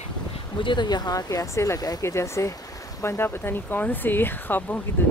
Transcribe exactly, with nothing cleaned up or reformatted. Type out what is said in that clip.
मुझे तो यहाँ के ऐसे लगा है कि जैसे बंदा पता नहीं कौन सी ख्वाबों की दुनिया।